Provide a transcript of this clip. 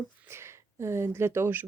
Для того, щоб